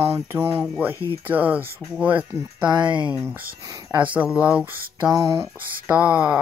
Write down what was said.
On doing what he does with things as a Lostone star.